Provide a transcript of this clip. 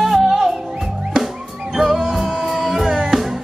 Rolling.